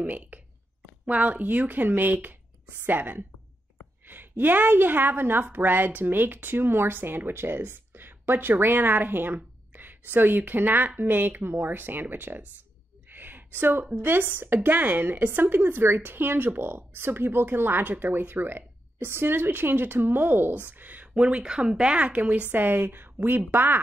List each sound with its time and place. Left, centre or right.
0.0 s a woman's voice: right
13.1 s a sound: right
14.0 s a woman's voice: right
21.1 s a woman's voice: right